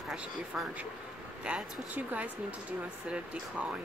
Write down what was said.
Scratch up your furniture. That's what you guys need to do instead of declawing.